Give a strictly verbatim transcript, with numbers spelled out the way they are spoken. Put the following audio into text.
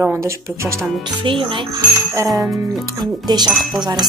Micro-ondas porque já está muito frio, né? Um, deixar repousar.